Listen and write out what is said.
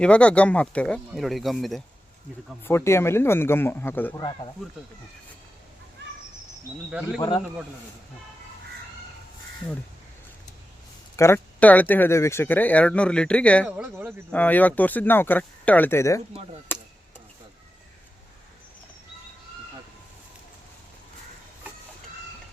ಇವಾಗ ಗಮ್ ಹಾಕ್ತೇವೆ. ಇಲ್ಲಿ ನೋಡಿ, ಗಮ್ ಇದೆ. 40 ml ಒಂದು ಗಮ್ ಹಾಕೋದು. ನೋಡಿ, ಕರೆಕ್ಟ್ ಅಳತೆ ಹೇಳಿದೆ ವೀಕ್ಷಕರೇ. 200 ಲೀಟ್ರಿಗೆ ಇವಾಗ ತೋರಿಸಿದ್ ನಾವು ಕರೆಕ್ಟ್ ಅಳತೆ ಇದೆ.